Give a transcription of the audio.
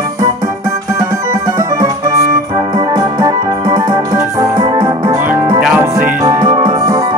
Let's go. Which is the 1,000.